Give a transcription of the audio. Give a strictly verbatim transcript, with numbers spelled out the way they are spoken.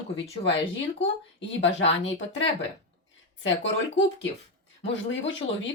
Відчуває жінку, її бажання і потреби. Це король кубків. Можливо, чоловік.